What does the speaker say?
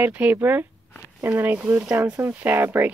Paper, and then I glued down some fabric.